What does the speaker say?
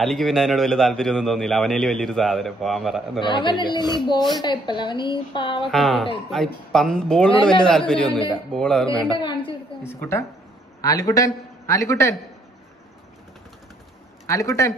അലിക്ക് പിന്നെ അതിനോട് വലിയ താല്പര്യമൊന്നും തോന്നിയില്ല. അവനേലി വലിയൊരു സാധനം പോകാൻ പറ എന്നുള്ള ബോളിനോട് വലിയ താല്പര്യമൊന്നുമില്ല. ബോൾ അവർ വേണ്ട. കുട്ടാ, ആലിക്കുട്ടൻ, ആലിക്കുട്ടൻ, ആലിക്കുട്ടൻ.